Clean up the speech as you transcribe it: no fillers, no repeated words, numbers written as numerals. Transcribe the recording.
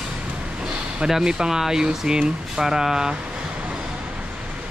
Madami pang aayusin para.